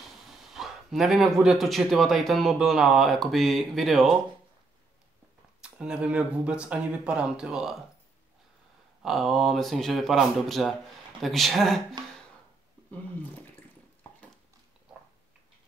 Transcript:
Nevím, jak bude točit, tyva, tady ten mobil na jakoby video. Nevím, jak vůbec ani vypadám, ty vole. A jo, myslím, že vypadám dobře. Takže.